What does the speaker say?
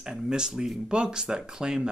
And misleading books that claim that.